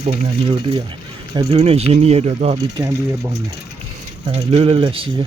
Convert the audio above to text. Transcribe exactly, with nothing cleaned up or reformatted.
ပုံစံမျိုးတွေ့ရတယ်အဲသူနဲ့ရင်းနှီးရတဲ့အတွက်သွားပြီးကမ်းပေးတဲ့ပုံစံအဲလွတ်လပ်လပ်ရှိ။